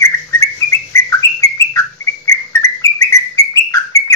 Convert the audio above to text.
(no speech)